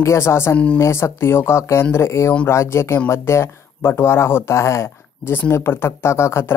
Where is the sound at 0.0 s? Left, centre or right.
Left.